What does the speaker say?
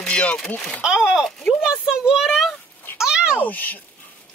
Me up. Oh, you want some water? Oh, shit.